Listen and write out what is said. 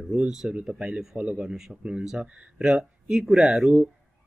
रुल्सहरू तपाईले फलो गर्न सक्नुहुन्छ र यी कुराहरू।